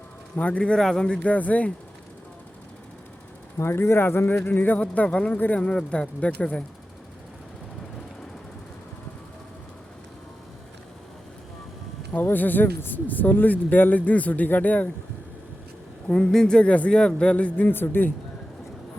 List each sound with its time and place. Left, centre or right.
0.3 s a man's voice: left
0.8 s speech: centre
1.3 s speech: left
3.6 s speech: left
4.4 s speech: left
4.8 s a man's voice: left
5.4 s speech: left
5.9 s a man's voice: left
12.1 s speech: left
16.0 s a man's voice: centre
17.7 s speech: left